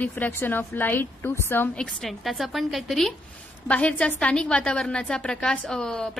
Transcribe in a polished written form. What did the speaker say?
Refraction of light to some extent. त्याचा पण काहीतरी बाहेरच्या स्थानिक वातावरणाचा प्रकाश.